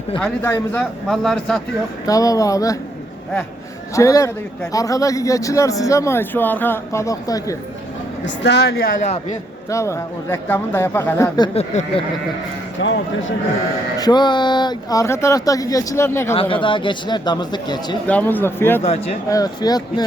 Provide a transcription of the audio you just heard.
Ali dayımıza malları satıyor. Tamam abi. Heh. Şeyler, Arabaya da yükledik. arkadaki geçiler size mi ait? Şu arka padoktaki. Islah Ali Ali abi. Tamam. Ha, o reklamını da yapak Ali abi. Sağ ol, teşekkür ederim. Şu arka taraftaki geçiler ne kadar abi? Arkada geçiler damızlık geçi. Damızlık. Fiyat. Buzdacı. Evet, fiyat ne?